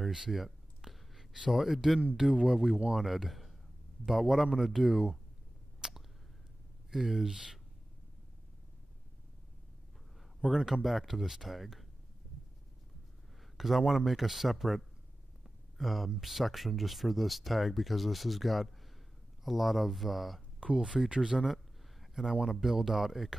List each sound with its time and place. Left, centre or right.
0.1 s a sound: centre
2.1 s a man's voice: centre
5.8 s a sound: centre
6.9 s speech: centre
10.4 s speech: centre
13.6 s speech: centre
15.8 s speech: centre
20.6 s a man's voice: centre